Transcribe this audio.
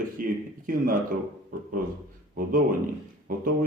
Птахів і кімнату розгодовані, готовий.